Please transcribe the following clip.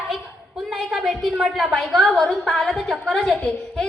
पुन्हा एका बेडकीन म्हटला, बाई ग, वरून पाहिलं तर चक्करच येते. हे.